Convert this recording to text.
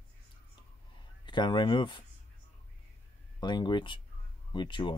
You can remove language which you want.